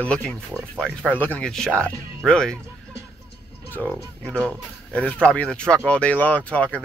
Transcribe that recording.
Looking for a fight. He's probably looking to get shot, really. So, you know, and it's probably in the truck all day long talking.